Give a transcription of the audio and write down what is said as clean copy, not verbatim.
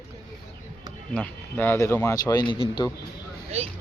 না, দাদাদেরও মাছ হয়নি কিন্তু।